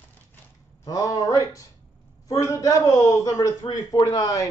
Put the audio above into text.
All right. For the Devils, number 349,